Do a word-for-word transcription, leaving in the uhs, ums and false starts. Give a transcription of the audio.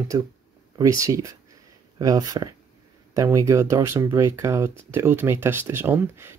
To receive welfare. Then we got Dark Zone Breakout, the ultimate test is on.